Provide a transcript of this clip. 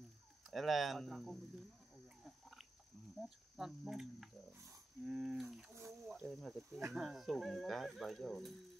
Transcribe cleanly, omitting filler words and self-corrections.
Elen. Tê ma kơ ti sung kat ba yau.